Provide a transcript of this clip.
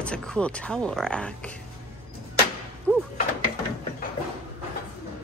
It's a cool towel rack. Ooh.